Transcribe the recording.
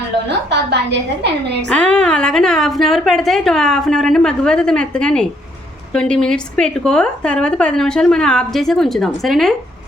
లోను తర్వాత బంద్ చేసాక 10 మినిట్స్. అలాగనే half an hour పెడితే, half an hour అంటే మగ్గిపోతుంది మెత్తగానే. 20 మినిట్స్కి పెట్టుకో, తర్వాత 10 నిమిషాలు మనం ఆఫ్ చేసే ఉంచుదాం, సరేనా?